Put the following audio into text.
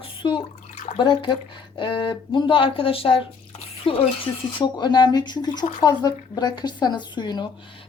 Su bırakıp bunda arkadaşlar su ölçüsü çok önemli. Çünkü çok fazla bırakırsanız suyunu